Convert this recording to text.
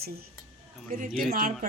ಈ ರೀತಿ ಮಾಡ್ಕೊಂಡು.